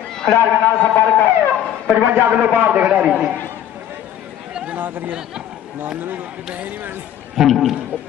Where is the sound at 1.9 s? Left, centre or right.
Right.